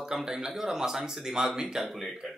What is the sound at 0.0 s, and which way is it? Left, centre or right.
Speech, centre.